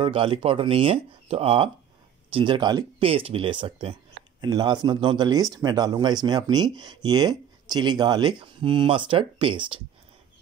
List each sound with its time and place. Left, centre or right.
0.0 s speech: right